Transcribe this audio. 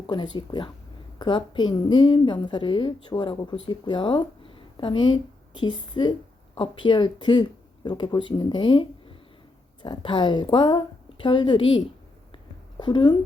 묶어낼 수 있고요. 그 앞에 있는 명사를 주어라고 볼 수 있고요. 그 다음에 disappeared 이렇게 볼 수 있는데, 자, 달과 별들이 구름.